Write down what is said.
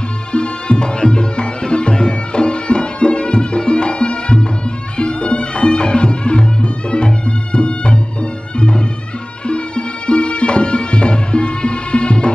(no speech)